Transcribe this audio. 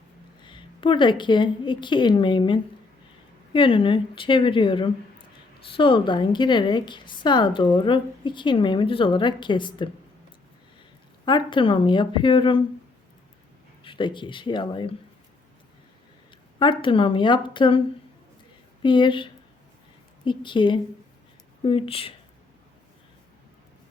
Buradaki iki ilmeğimin yönünü çeviriyorum. Soldan girerek sağa doğru iki ilmeğimi düz olarak kestim. Arttırmamı yapıyorum. Şuradaki şeyi alayım. Arttırmamı yaptım. 1 2 3.